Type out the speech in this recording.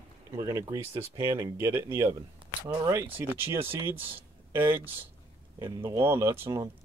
We're going to grease this pan and get it in the oven. All right, see the chia seeds, eggs, and the walnuts. I'm going to